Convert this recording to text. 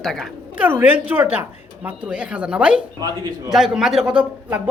টাকা। কারণ রেঞ্জ জোড়াটা মাত্র 1000 না ভাই? মাদি বেশি। যাই হোক, মাদিরা কত লাগবে?